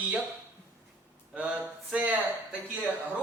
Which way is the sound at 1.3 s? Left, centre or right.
Centre.